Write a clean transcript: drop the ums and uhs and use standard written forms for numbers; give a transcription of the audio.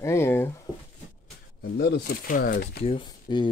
And another surprise gift